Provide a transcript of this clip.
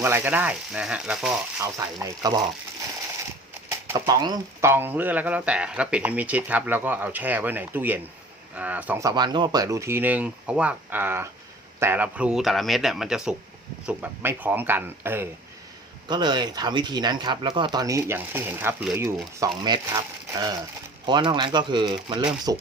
อะไรก็ได้นะฮะแล้วก็เอาใส่ในกระบอก กระป๋องกล่องหรืออะไรก็แล้วแต่แล้วปิดให้มิดชิดครับ แล้วก็เอาแช่ไว้ในตู้เย็น2-3 วันก็มาเปิดดูทีนึง เพราะว่า แต่ละพลูแต่ละเม็ดเนี่ยมันจะสุกสุกแบบไม่พร้อมกัน เออ ก็เลยทำวิธีนั้นครับ แล้วก็ตอนนี้อย่างที่เห็นครับ เหลืออยู่ 2 เม็ดครับ เออ เพราะว่านอกนั้นก็คือมันเริ่มสุก